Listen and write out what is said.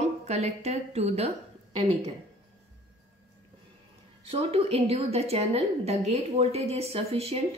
Collector to the emitter. So to induce the channel, the gate voltage is sufficient.